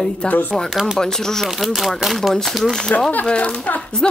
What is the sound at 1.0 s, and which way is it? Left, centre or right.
Speech, centre.